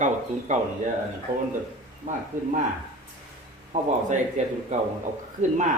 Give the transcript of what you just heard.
909 นี่จะอันนั้น เพราะมันจะมาขึ้นมา เฮาบ่เอาใส่เสีย 09 เอาขึ้นมา